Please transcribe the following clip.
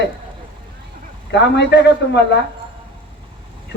का माहित आहे का तुम्हाला?